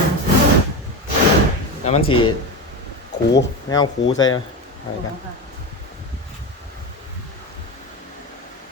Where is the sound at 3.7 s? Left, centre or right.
Centre.